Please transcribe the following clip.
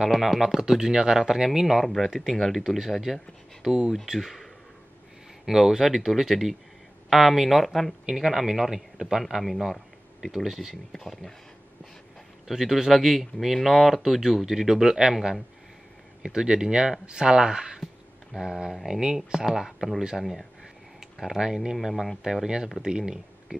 Kalau not ketujuhnya karakternya minor, berarti tinggal ditulis aja 7. Nggak usah ditulis jadi A minor, kan ini kan A minor nih, depan A minor. Ditulis di sini chordnya. Terus ditulis lagi minor 7, jadi double M kan. Itu jadinya salah. Nah, ini salah penulisannya. Karena ini memang teorinya seperti ini.